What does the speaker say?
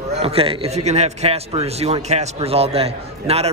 Okay, if you can have Caspers, you want Caspers all day. Not